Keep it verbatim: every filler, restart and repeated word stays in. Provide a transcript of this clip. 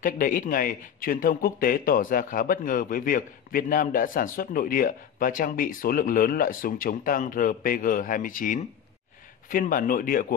Cách đây ít ngày, truyền thông quốc tế tỏ ra khá bất ngờ với việc Việt Nam đã sản xuất nội địa và trang bị số lượng lớn loại súng chống tăng R P G hai mươi chín. Phiên bản nội địa của